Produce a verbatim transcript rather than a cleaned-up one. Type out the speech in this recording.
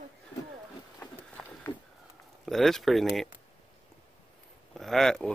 That is pretty neat. All right, well.